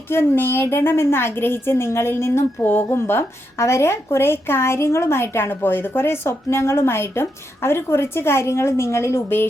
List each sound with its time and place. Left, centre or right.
0.1 s speech: left